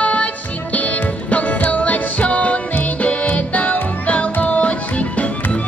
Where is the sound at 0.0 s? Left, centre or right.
Left.